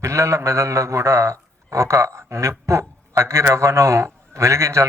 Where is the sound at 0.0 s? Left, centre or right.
Right.